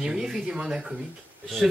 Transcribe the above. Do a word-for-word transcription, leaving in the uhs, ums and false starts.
Oui, effectivement, d'un comique. Ce